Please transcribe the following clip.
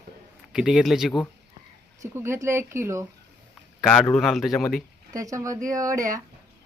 किती घेतले चिकू? चिकू घेतले 1 किलो. का आढळून आलं त्याच्यामध्ये? त्याच्यामध्ये अळ्या.